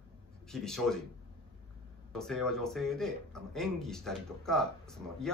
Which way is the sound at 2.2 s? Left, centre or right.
Centre.